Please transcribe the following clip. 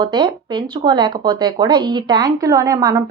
పెంచుకోలేకపోతే కూడా ఈ ట్యాంకులోనే మనం.